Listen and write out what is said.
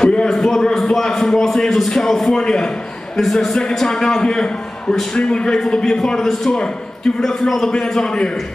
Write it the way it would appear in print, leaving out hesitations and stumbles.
We are Blood Runs Black from Los Angeles, California. This is our second time out here. We're extremely grateful to be a part of this tour. Give it up for all the bands on here.